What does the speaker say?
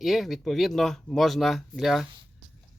І, відповідно, можна для